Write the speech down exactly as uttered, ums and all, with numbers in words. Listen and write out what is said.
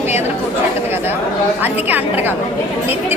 మీదన కూర్చుంటది కదా, అందుకే అంటారు కదా నెత్తి.